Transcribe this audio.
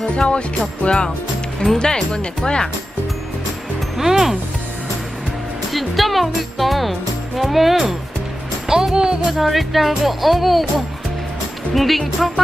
샤워시켰고요. 근데 이건 내 거야. 진짜 맛있다. 어머. 어구어구 잘했지. 어구어구. 궁뎅이 팡팡.